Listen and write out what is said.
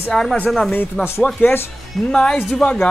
Armazenamento na sua cache, mais devagar.